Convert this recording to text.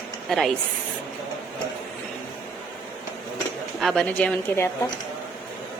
Rice. आबाने जेवण केले आता.